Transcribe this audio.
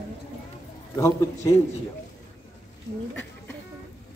You have to change here.